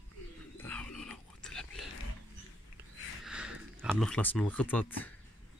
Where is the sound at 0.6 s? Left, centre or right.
Centre.